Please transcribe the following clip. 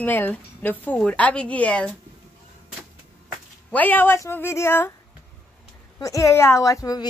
Smell the food. Abigail, why you watch my video? I hear you watch my video.